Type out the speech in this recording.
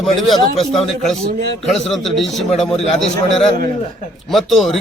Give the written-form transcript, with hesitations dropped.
ಮಾಡಿವಿ. ಅದು ಪ್ರಸ್ತಾವನೆ ಕಳಿಸ್ರಂತ DC madam ಅವರಿಗೆ ಆದೇಶ ಮಾಡ್ಯಾರ. ಮತ್ತು.